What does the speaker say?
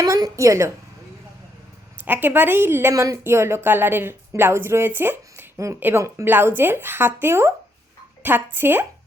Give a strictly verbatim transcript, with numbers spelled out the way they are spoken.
Lemon yellow, একেবারেই lemon yellow কালারের blouse রয়েছে এবং ব্লাউজের হাতেও থাকছে।